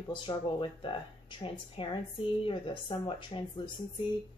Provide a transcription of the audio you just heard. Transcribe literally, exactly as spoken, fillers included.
People struggle with the transparency or the somewhat translucency.